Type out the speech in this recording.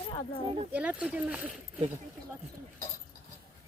ಎಲ್ಲರೂ ಪೂಜೆ ಮಾಡ್ಬೇಕು.